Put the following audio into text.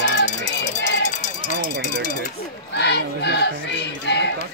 Oh, One of their kids. Oh, yeah, Isn't that a penalty when you do that?